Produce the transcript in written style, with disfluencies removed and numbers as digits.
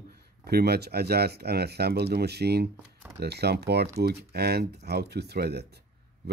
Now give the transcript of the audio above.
Pretty much adjust and assemble the machine, there's some part book, and how to thread it.